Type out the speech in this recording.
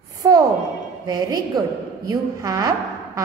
4. Very good. You have